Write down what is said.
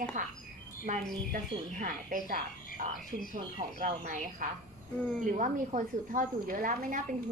ค่ะ มันจะสูญหายไปจากชุมชนของเราไหมคะ หรือว่ามีคนสืบทอดอยู่เยอะแล้วไม่น่าเป็นห่วง